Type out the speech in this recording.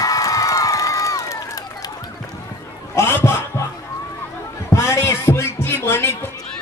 अब पानी सुल्टी भनेको।